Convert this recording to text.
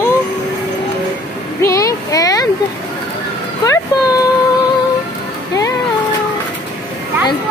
Pink and purple. Yeah. And